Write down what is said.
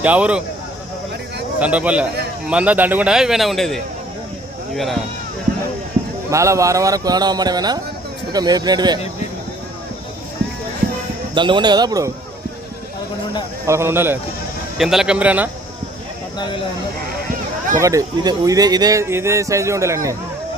ఎవరు? తండ్రపల్లె. మంద దండుగుండా ఇవేనా ఉండేది? ఇవేనా? మళ్ళా వారం వారం కొనడం అమ్మడమేనా? ఇంకా మేపినట్టువే. దండుగుండే కదా అప్పుడు? 11 ఉండాలి. ఎంత లెక్క మీరేనా? ఒకటి. ఇదే ఇదే ఇదే ఇదే సైజు ఉండాలి అన్నీ.